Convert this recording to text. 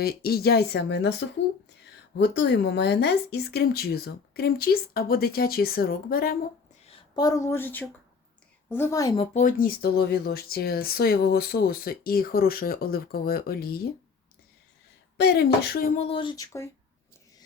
І яйцями на суху готуємо майонез із крем-чізу. Крем-чіз або дитячий сирок беремо, пару ложечок. Вливаємо по одній столовій ложці соєвого соусу і хорошої оливкової олії. Перемішуємо ложечкою.